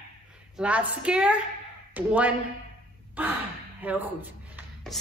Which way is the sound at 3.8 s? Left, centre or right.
Centre.